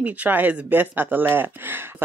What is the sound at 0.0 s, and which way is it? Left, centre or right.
Speech, centre.